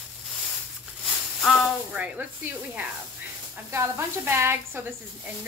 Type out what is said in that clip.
All right, let's see what we have. I've got a bunch of bags, so this is in